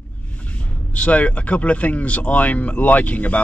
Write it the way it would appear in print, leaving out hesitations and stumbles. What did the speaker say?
So a couple of things I'm liking about